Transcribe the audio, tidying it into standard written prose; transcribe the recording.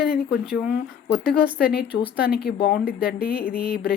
అనేది కొంచెం ఒత్తుగా వస్తేనే చూస్తానికి బాగుండిద్దండి. ఇది బ్రష్.